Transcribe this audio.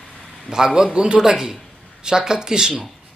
ভাগবত গ্রন্থটা কি? সাক্ষাৎ কৃষ্ণ।